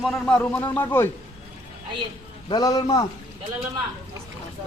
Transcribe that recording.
রুমনের মা, রুমনের মা কই? বেলালের মা।